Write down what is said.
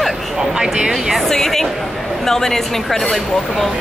I do, yeah. So you think Melbourne is an incredibly walkable